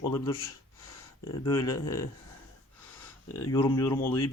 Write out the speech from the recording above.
Olabilir. Böyle yorumluyorum olayı.